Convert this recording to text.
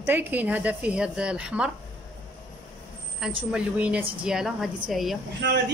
كاين هذا فيه هذا الأحمر، هانتوما اللوينات ديالها هذه حتى هي.